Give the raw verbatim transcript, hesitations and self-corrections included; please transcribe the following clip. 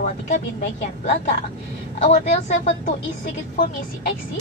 Melewati kabin bagian belakang. Our tail seven to E six formasi X.